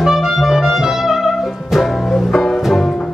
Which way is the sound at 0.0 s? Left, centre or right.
Centre.